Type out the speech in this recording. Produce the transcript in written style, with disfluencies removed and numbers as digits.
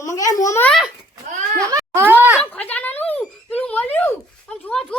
મોમા, મોમા, મોમા, જો, ખજાનાનું પેલું મળ્યું. આમ જો જો.